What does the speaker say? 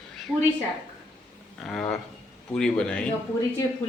પૂરી શાક. આ પૂરી બનાવી. જો પૂરી છે.